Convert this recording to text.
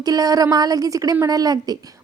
की रमा लगेच इकडे म्हणायला लागते.